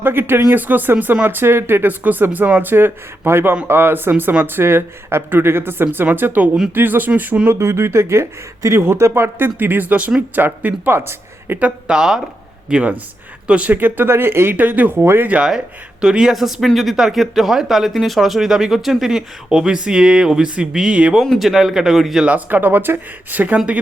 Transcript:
বাকি training score same same আছে, TET score same same আছে, viva same same আছে, অ্যাপটিটিউডের ক্ষেত্রে সেম সেম আছে। তো 29.022 থেকে তিনি হতে পারতেন 30.435, এটা তার গ্রিভান্স। তো সেক্ষেত্রে দাঁড়িয়ে এইটা যদি হয়ে যায়, তো রিঅ্যাসেসমেন্ট যদি তার ক্ষেত্রে হয়, তাহলে তিনি সরাসরি দাবি করছেন তিনি OBC A, OBC B এবং জেনারেল ক্যাটাগরি যে last cut off আছে সেখান থেকে।